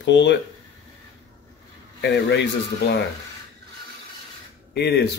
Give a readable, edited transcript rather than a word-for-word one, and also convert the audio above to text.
Pull it, and it raises the blind. It is